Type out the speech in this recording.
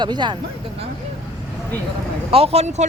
พี่ชาน ไม่ตรงนั้น นี่ก็ทำไม อ๋อคน